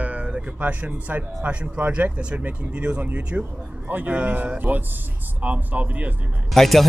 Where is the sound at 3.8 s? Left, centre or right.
Right.